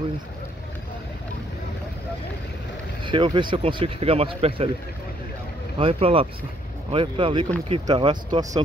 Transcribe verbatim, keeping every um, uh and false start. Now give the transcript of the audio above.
Deixa eu ver se eu consigo chegar mais perto ali. Olha pra lá, pessoal. Olha pra ali como que tá. Olha a situação.